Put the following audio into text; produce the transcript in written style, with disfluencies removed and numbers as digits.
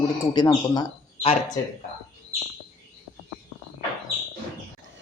കൂടി കൂട്ടി നമുക്കൊന്ന് അരച്ചെടുക്കാം.